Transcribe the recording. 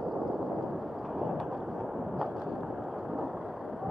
(no speech)